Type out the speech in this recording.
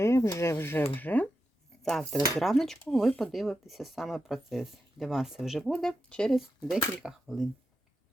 Вже. Завтра зраночку ви подивитеся саме процес. Для вас це вже буде через декілька хвилин.